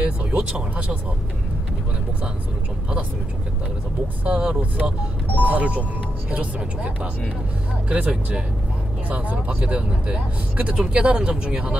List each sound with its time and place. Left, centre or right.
0.2 s speech: right
4.4 s speech: right
9.1 s speech: right